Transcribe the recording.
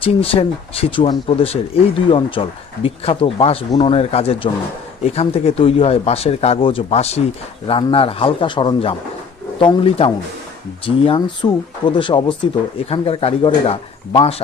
চিংশেন Sichuan প্রদেশের এই দুই অঞ্চল বিখ্যাত বাঁশ বুননের কাজের জন্য। এখান থেকে তৈরি হয় বাঁশের কাগজ, বাঁশি, রান্নার হালকা সরঞ্জাম। তংলি টাউন জিয়াংসু প্রদেশে অবস্থিত। এখানকার কারিগরেরা বাঁশ।